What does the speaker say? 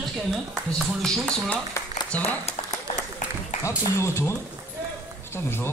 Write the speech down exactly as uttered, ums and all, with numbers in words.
Quand même, hein, parce qu'ils font le show, ils sont là. Ça va? Hop, on y retourne. Putain, mais je vois.